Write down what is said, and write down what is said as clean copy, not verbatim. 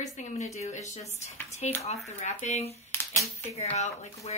First thing I'm gonna do is just take off the wrapping and figure out like where